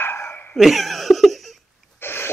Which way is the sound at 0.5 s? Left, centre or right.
Centre.